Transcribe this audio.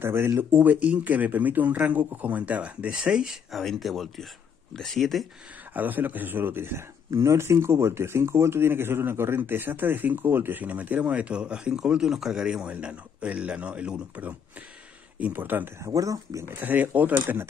Través del VIN, que me permite un rango que os comentaba, de 6 a 20 voltios, de 7 a 12 lo que se suele utilizar. No el 5 voltios, el 5 voltios tiene que ser una corriente exacta de 5 voltios. Si nos metiéramos esto a 5 voltios nos cargaríamos el 1, perdón. Importante, ¿de acuerdo? Bien, esta sería otra alternativa.